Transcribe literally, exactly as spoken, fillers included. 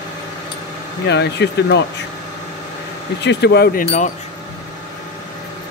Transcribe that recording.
You know, it's just a notch. It's just a welding notch.